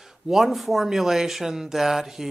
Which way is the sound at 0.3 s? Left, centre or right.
Centre.